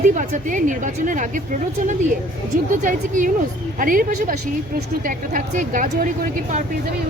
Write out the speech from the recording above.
বাঁচাতে নির্বাচনের আগে প্ররোচনা দিয়ে যুদ্ধ চাইছে কি ইউনূস? আর এর পাশাপাশি প্রশ্ন তো একটা থাকছে, গাজোয়ারি করে কি পার পেয়ে যাবে?